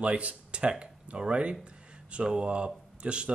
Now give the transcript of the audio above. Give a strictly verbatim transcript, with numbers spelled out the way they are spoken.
Lights Tech. Alrighty, so uh, just